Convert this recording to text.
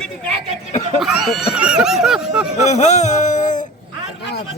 Back. 6 மாசம்.